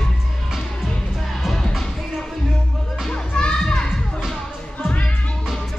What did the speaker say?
Ain't nothing new, but a few things change.